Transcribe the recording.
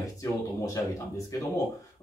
必要と申し上げたんですけども、